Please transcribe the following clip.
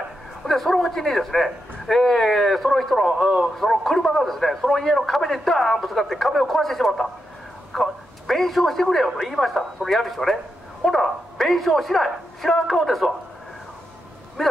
でそのうちにですね、その人のその車がですね、その家の壁にダーンぶつかって壁を壊してしまった。弁償してくれよと言いました、その家主はね。ほんなら弁償しない、知らん顔ですわ。皆